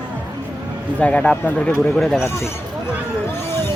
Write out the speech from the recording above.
জায়গাটা আপনাদেরকে ঘুরে ঘুরে দেখাচ্ছি।